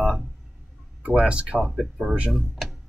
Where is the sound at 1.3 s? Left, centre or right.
Right.